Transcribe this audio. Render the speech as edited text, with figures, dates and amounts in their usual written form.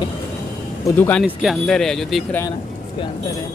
वो दुकान इसके अंदर है, जो दिख रहा है ना, इसके अंदर है।